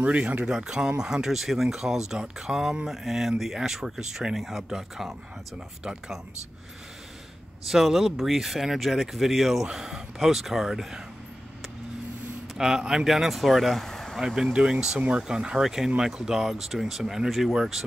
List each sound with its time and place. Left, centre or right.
0.0 s speech: right; by 5.1 s centre
7.6 s speech: centre
12.5 s speech: centre
14.2 s speech: centre
14.5 s speech: right